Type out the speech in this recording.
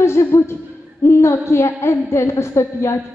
Може бути Nokia N95.